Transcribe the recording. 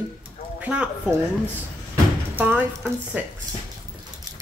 Platforms 5 and 6.